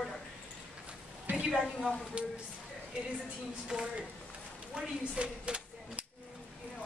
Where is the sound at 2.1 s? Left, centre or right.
Right.